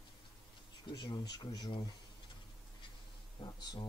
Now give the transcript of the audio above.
Screws are on, screws are on. That's all.